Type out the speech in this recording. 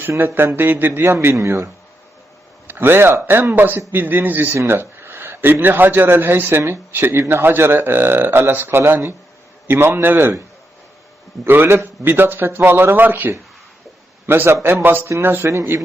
Sünnetten değildir diyen bilmiyorum. Veya en basit bildiğiniz isimler. İbn Hacer el-Heysemi, İbn Hacer el-Askalani, İmam Nevevi. Öyle bidat fetvaları var ki. Mesela en basitinden söyleyeyim, İbn